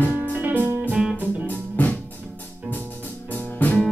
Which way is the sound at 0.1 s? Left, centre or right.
Right.